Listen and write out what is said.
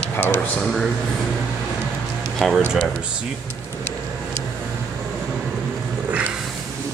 Power sunroof, power driver's seat.